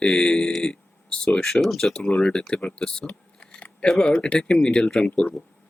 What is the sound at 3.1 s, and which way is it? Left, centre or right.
Scissors, left.